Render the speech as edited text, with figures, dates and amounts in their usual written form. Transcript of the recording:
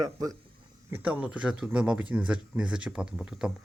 І там, ну, вже тут ми, мабуть, і не зачіпати, бо тут там.